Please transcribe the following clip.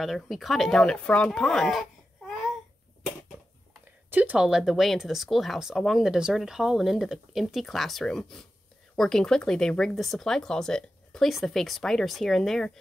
Brother. We caught it down at Frog Pond. Too Tall led the way into the schoolhouse, along the deserted hall and into the empty classroom. Working quickly, they rigged the supply closet, placed the fake spiders here and there,